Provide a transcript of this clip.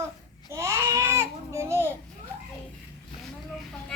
เก็บอยู่นี่